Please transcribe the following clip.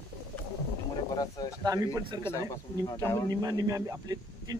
त्यामुळे बराच आता आम्ही पण सर का नाही निम्मा निम्मा निम्मे आम्ही आपले तीन.